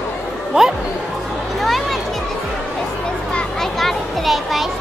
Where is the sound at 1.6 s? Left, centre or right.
Centre.